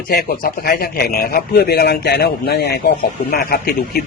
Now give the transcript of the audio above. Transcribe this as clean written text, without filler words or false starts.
แชร์กด subscribe ช่างแขกหน่อยนะครับเพื่อเป็นกำลังใจนะผมนะยังไงก็ขอบคุณมากครับที่ดูคลิป